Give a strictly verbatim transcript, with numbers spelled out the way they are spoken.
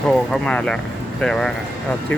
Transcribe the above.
ทรเข้ามาแล้ว แต่ว่าที่